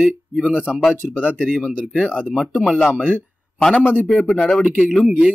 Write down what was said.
இவங்க சம்பாதிச்சிருப்பதா தெரிய வந்திருக்கு. அது மட்டுமல்லாமல் பண மதிப்பிழப்பு நடவடிக்கைகளும்.